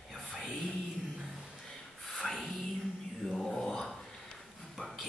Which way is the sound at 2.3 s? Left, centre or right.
Centre.